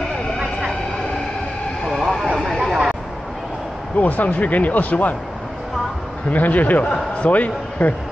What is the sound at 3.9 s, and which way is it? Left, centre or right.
Speech, left.